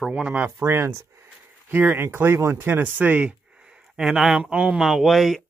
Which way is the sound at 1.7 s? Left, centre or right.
Right.